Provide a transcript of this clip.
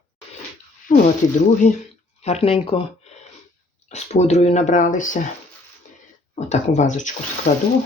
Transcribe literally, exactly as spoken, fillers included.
Ну, от і другі гарненько з пудрою набралися. Отак у вазочку складу.